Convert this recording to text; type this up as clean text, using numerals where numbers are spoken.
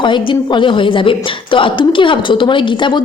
কয়েকদিন পরে হয়ে যাবে। তো তুমি কি ভাবছো তোমার এই গীতা?